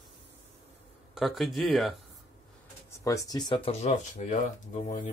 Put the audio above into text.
Как идея спастись от ржавчины, я думаю, не.